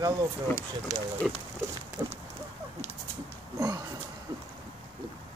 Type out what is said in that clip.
Головка вообще делает.